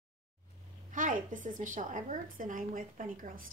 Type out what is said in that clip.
Hi, this is Michelle Edwards, and I'm with Funny Girl.